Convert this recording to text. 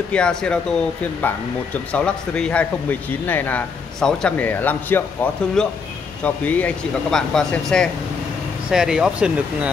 Kia Cerato phiên bản 1.6 Luxury 2019 này là 605 triệu, có thương lượng cho quý anh chị và các bạn qua xem xe. Xe thì option được.